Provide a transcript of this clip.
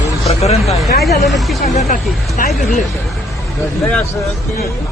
प्रकरण काय? काय झालं नक्की सांगा काकी, काय घडलं? घडलंय असं की.